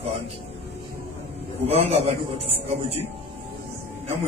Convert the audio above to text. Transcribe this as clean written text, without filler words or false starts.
Kantu kubanga abantu batufuga buki namwe.